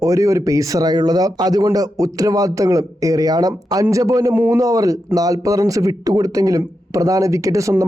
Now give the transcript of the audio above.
ഒരേ ഒരു പേസറായുള്ളത്. അതുകൊണ്ട് ഉത്തരവാദിത്തങ്ങളും ഏറെയാണ്. 5.3 ഓവറിൽ 40 റൺസ് വിട്ടുകൊടുത്തെങ്കിലും പ്രധാന വിക്കറ്റ് സ്വന്തം.